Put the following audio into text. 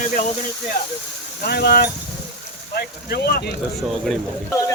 રૂપિયા 19 ત્રણ વાર ભાઈ જવો. 219 મોંઘી.